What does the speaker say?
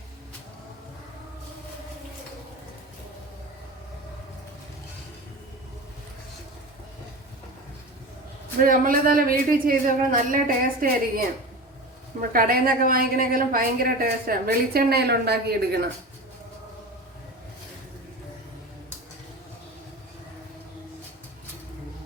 ഇത് നമ്മളിതെല്ലാം വീട്ടിൽ ചെയ്ത് നോക്കണം, നല്ല ടേസ്റ്റ് ആയിരിക്കും. നമ്മൾ കടയിൽ നിന്നൊക്കെ വാങ്ങിക്കണേക്കാളും ഭയങ്കര ടേസ്റ്റാണ്. വെളിച്ചെണ്ണയിൽ ഉണ്ടാക്കിയെടുക്കണം.